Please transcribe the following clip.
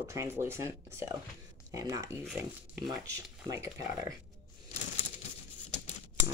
Translucent, so I am not using much mica powder.